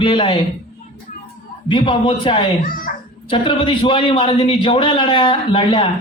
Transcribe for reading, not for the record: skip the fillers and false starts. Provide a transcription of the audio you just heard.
आहे, दीप अमावस्या आहे. छत्रपती शिवाजी महाराजांनी जेवढ्या लढाया लढल्या.